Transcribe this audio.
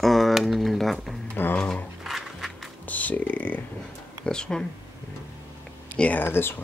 On that one, no. Let's see. This one? Yeah, this one.